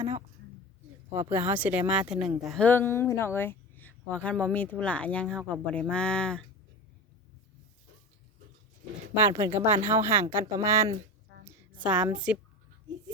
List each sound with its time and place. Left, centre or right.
1.3 s speech: centre
9.1 s speech: centre
11.3 s a sound: right
11.8 s speech: centre